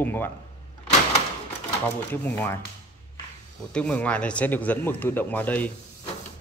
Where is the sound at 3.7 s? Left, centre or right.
Centre.